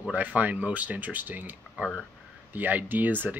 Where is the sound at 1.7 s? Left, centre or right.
Centre.